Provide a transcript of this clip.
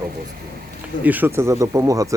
Коробовський. І що це за допомога? Це